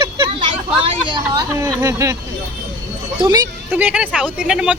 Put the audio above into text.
Like হয়, ইয়ে হয়। তুমি তুমি এখানে সাউথ ইন্ডিয়ানের মতো।